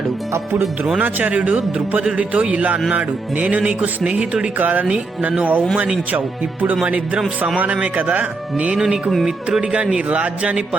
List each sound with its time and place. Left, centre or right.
1.2 s music: right
2.1 s speech: right
2.9 s music: right
4.5 s speech: right
6.8 s music: right
8.8 s speech: centre